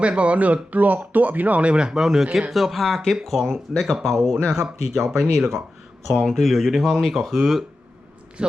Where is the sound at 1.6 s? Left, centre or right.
Right.